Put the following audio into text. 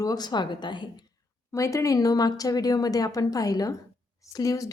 स्वागत आहे. मैत्रिणींनो, मागच्या व्हिडिओमध्ये आपण पाहिलं स्लीव्ज.